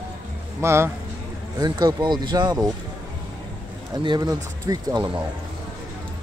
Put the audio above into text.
Maar hun kopen al die zaden op. En die hebben het getweakt allemaal.